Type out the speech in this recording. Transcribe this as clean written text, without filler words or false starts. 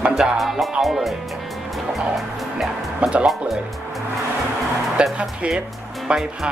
มันจะ lockout เลยเนี่ย lockout เนี่ยมันจะล็อกเลย แต่ถ้าเคสใบพาย